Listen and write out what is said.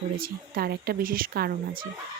পড়েছি, তার একটা বিশেষ কারণ আছে।